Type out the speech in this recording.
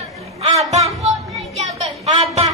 Aba. Aba.